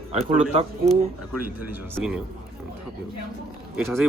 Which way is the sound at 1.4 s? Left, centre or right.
Left.